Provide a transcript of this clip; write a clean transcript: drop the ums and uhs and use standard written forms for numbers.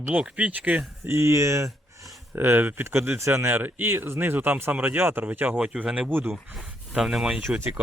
Блок пічки і під кондиціонер. І знизу там сам радіатор, витягувати вже не буду. Там немає нічого цікавого.